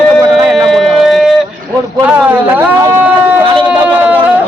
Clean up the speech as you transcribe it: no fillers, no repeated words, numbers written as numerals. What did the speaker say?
போடு போடு போடு.